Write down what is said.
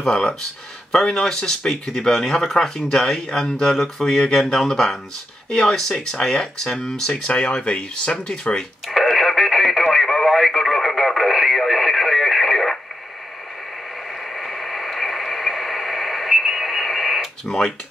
Develops. Very nice to speak with you, Bernie. Have a cracking day and look for you again down the bands. EI6AX M6AIV 73. 73, Tony. Bye-bye. Good luck and God bless. EI6AX clear. It's Mike.